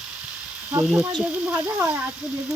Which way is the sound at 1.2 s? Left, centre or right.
Centre.